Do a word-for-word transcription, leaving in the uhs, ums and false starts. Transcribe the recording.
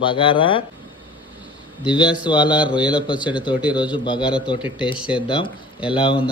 బగారా దివ్యాస్ వాళ్ళ రొయ్యల పచ్చడితోటి ఈరోజు బగారాతోటి టేస్ట్ చేద్దాం, ఎలా ఉందో.